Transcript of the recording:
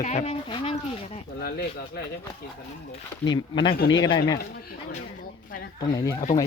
ครับ นั่งไปนั่งที่ก็ได้ เวลาเลขออกแล้วจะมากินขนมหมก นี่มานั่งตรงนี้ก็ได้แม่ ตรงไหนนี่เอาตรงไหน